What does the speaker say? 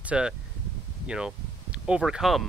to, you know, overcome.